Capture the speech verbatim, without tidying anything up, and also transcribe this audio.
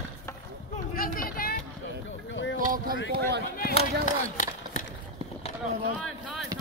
Go, Xander. Go, go, go. Ball come forward. Ball get one. Time, time.